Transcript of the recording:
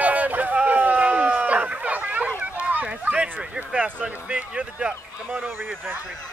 And Gentry, you're fast on your feet. You're the duck. Come on over here, Gentry.